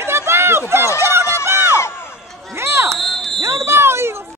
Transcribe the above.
Get that ball, get on that ball. Yeah. Get on the ball, Eagles.